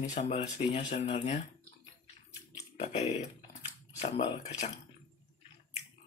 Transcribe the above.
Ini sambal aslinya sebenarnya pakai sambal kacang.